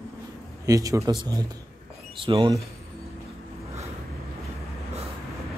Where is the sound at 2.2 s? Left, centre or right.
Right.